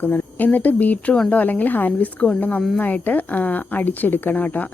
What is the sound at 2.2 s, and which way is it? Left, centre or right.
Speech, left.